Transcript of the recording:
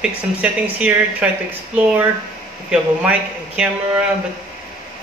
Pick some settings here, try to explore if you have a mic and camera, but